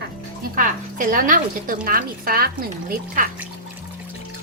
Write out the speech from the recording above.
นี่ค่ะ เสร็จแล้วนะอุ๋ยจะเติมน้ำอีกสัก1 ลิตรค่ะ